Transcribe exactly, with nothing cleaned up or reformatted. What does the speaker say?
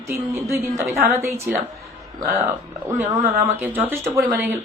তিন দিন দুই দিন তো আমি থানাতেই ছিলাম। উনি ওনারা আমাকে যথেষ্ট পরিমাণে হেল্প।